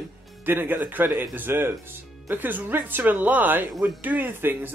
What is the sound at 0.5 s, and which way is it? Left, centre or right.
Speech, right.